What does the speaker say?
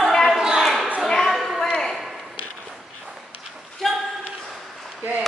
Get out of the way. Get out of the way. Jump. Good.